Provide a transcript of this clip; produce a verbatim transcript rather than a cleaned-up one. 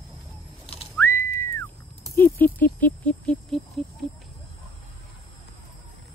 Beep, beep, beep, beep, beep, beep, beep, beep, beep.